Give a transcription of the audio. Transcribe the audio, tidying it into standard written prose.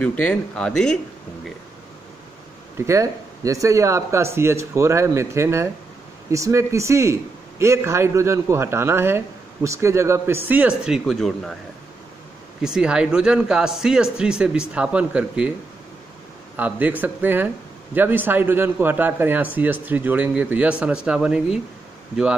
Butane आदि होंगे। ठीक है, जैसे यह आपका CH4 है, मीथेन है, इसमें किसी एक हाइड्रोजन को हटाना है, उसके जगह पे CH3 को जोड़ना है। किसी हाइड्रोजन का CH3 से विस्थापन करके आप देख सकते हैं, जब इस हाइड्रोजन को हटाकर यहाँ CH3 जोड़ेंगे तो यह संरचना बनेगी जो।